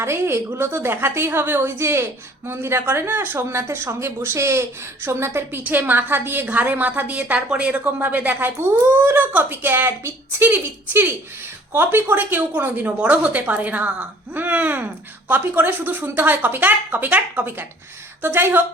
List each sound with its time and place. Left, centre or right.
0.0 s a woman's voice: right